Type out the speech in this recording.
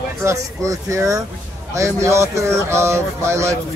Press booth here. I am the author of My Life of